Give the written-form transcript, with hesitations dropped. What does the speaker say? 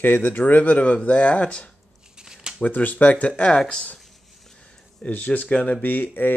Okay, the derivative of that with respect to x is just going to be